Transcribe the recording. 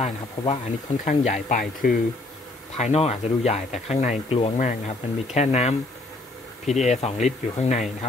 นะครับ เพราะว่าอันนี้ค่อนข้างใหญ่ไปคือ ภายนอกอาจจะดูใหญ่แต่ข้างในกลวงมากนะครับ มันมีแค่น้ำ PDA 2 ลิตรอยู่ข้างในนะครับ